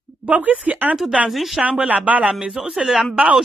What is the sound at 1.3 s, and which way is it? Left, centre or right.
Speech, centre.